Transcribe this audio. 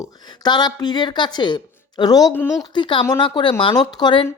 তারা পীরের কাছে রোগ মুক্তি কামনা করে মানত করেন।